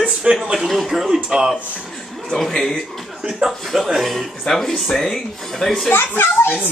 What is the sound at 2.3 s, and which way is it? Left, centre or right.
A man's voice, centre.